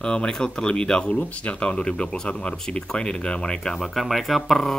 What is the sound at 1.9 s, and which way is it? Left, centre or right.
Speech, left.